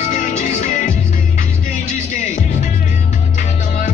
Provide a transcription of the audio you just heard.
Gang, G's gang, G's gang, G's gang, G's gang.